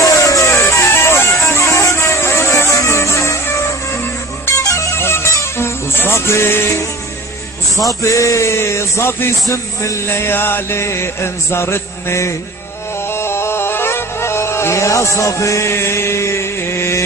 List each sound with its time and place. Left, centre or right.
0.0 s music: left
8.0 s a man's voice: left
13.1 s music: left